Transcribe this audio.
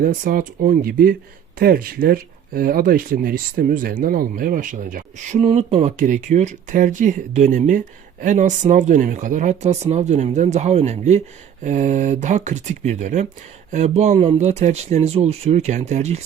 Saat 10 gibi tercihler aday işlemleri sistemi üzerinden alınmaya başlanacak. Şunu unutmamak gerekiyor. Tercih dönemi en az sınav dönemi kadar, hatta sınav döneminden daha önemli, daha kritik bir dönem. Bu anlamda tercihlerinizi oluştururken tercih